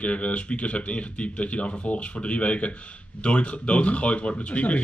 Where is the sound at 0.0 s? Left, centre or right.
Left.